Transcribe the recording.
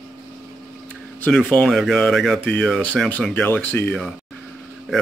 It's a new phone I've got. I got the Samsung Galaxy.